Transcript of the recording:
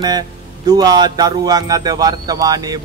දුවා දරුවන් අද වර්තමානයේ.